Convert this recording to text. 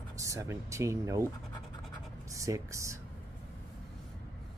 17, nope. 6.